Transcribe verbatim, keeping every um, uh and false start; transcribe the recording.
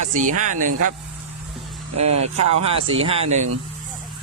สี่ห้าหนึ่งครับ เออข้าวห้าสี่ห้าหนึ่ง